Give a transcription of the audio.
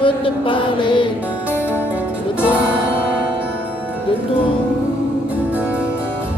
Veux te parler de toi, de tout.